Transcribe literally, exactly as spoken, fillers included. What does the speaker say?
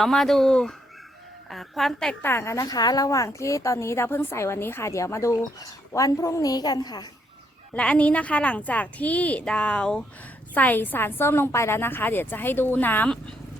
มาดู ความแตกต่างกันนะคะ ระหว่างที่ตอนนี้เราเพิ่งใส่วันนี้ค่ะ เดี๋ยวมาดูวันพรุ่งนี้กันค่ะ และอันนี้นะคะหลังจากที่ดาวใส่สารส้มลงไปแล้วนะคะ เดี๋ยวจะให้ดูน้ำ